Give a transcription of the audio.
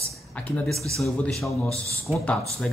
Aqui na descrição eu vou deixar os nossos contatos. Legal?